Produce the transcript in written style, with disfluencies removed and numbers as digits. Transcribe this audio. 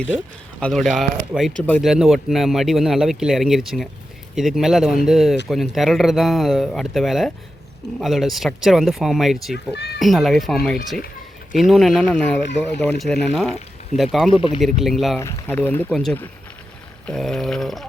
இது அதோட வயிற்று பகுதியிலேருந்து ஒட்டின மடி வந்து நல்லாவே கீழே இறங்கிருச்சுங்க. இதுக்கு மேலே அதை வந்து கொஞ்சம் திரள்றது தான் அடுத்த வேலை. அதோட ஸ்ட்ரக்சர் வந்து ஃபார்ம் ஆயிடுச்சு, இப்போது நல்லாவே ஃபார்ம் ஆயிடுச்சு. இன்னொன்று என்னென்னா, நான் கவனித்தது என்னென்னா, இந்த காம்பு பகுதி இருக்கு இல்லைங்களா, அது வந்து கொஞ்சம்.